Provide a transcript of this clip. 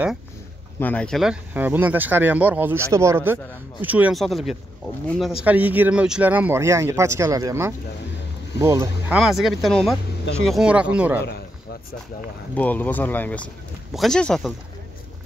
Mana akalar, bundan tashqari ham bor. Hozir 3 ta bor edi. Uchovi ham sotilib ketdi. Bundan tashqari 23lar ham bor, yangi pachkalar ham, ha. Bo'ldi. Hammasiga bitta nomer. Shunga qo'ng'iroq qilinaveradi. WhatsApplar bor. Bo'ldi, bozorlaring bersin. Bu qancha sotildi?